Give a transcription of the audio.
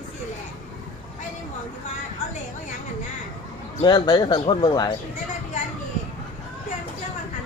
สิแหละ ไปในหมองที่ว่าเอาเหล็กเอาหยังกันน่ะ แม่นไปจังซั่นคนเบิ่งหลาย แต่ละเดือนนี่เดือนวันหัน